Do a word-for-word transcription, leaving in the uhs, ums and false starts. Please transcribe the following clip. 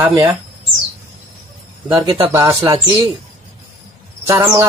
Paham ya? Ntar kita bahas lagi cara mengatur.